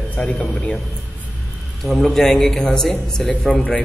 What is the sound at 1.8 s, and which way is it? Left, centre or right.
A man's voice, centre.